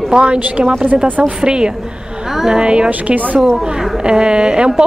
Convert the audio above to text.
PowerPoint, que é uma apresentação fria, né? E eu acho que isso é um pouco.